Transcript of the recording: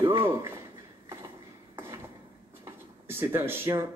Oh! C'est un chien.